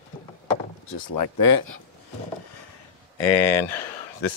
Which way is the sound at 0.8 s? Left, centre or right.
Left.